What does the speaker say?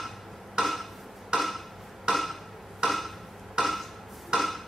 (no speech)